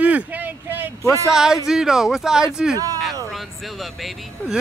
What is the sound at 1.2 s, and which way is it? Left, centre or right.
Speech, centre.